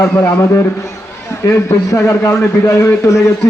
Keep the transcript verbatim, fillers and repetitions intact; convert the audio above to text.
তারপরে আমাদের এজ বেশি থাকার কারণে বিদায় হয়ে চলে গেছি।